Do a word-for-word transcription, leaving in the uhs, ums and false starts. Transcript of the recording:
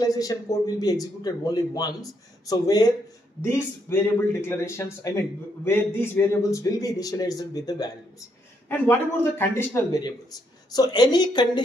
Initialization code will be executed only once. So where these variable declarations, I mean where these variables will be initialized with the values. And what about the conditional variables? So any condition